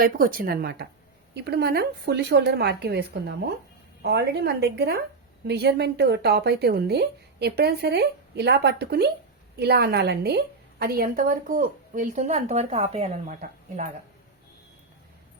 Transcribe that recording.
వైపుకి వచ్చిందనమాట. ఇప్పుడు మనం full shoulder marking వేసుకుందాము. ఆల్రెడీ మన దగ్గర మెజర్మెంట్ టాప్ అయితే ఉంది. ఎప్పుడైనా సరే ఇలా పట్టుకుని ఇలా అనాలండి. అది ఎంతవరకు వెళ్తుందో అంతవరకు ఆపేయాలన్నమాట. ఇలాగా.